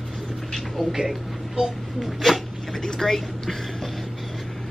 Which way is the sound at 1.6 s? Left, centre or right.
Right.